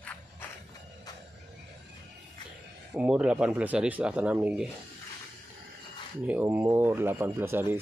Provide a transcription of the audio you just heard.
Umur 18 hari setelah tanam nih. Ini umur 18 hari.